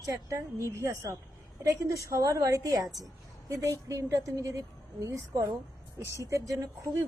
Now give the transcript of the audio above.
একটা Nivea soft, এটা কিন্তু সবার বাড়িতেই আছে, কিন্তু এই ক্রিমটা তুমি যদি ইউজ করো এই শীতের জন্য খুবই।